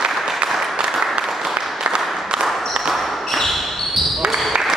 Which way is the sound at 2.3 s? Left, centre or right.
Right.